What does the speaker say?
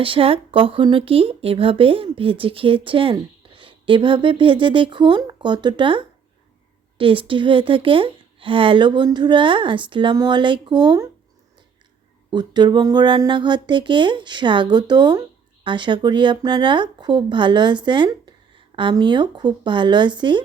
শাক কখনো কি এভাবে ভেজে খেয়েছেন? এভাবে ভেজে দেখুন কতটা টেস্টি হয়ে থাকে। হ্যালো বন্ধুরা, আসসালামু আলাইকুম। উত্তরবঙ্গ রান্নাঘর থেকে স্বাগতম। আশা করি আপনারা খুব ভালো আছেন, আমিও খুব ভালো আছি।